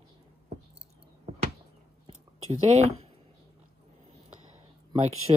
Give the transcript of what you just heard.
To there. Make sure